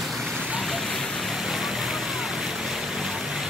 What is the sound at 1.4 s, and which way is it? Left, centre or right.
Vehicle, centre.